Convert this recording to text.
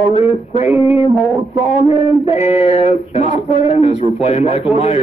This same old song and dance, my friend. As we're playing Michael Myers.